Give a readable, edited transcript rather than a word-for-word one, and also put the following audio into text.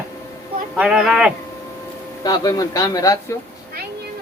હાલ હાલ હાલ. કા ભાઈ, મને કામે રાખશો?